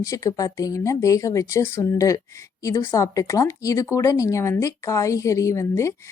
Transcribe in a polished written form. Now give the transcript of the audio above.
லஞ்சுக்கு பார்த்தீங்கன்னா வேக வச்ச சுண்டல் இதுவும் சாப்பிட்டுக்கலாம். இது கூட நீங்கள் வந்து காய்கறி வந்து